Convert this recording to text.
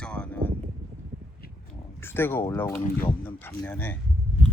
하는 추대가 올라오는 게 없는 반면에.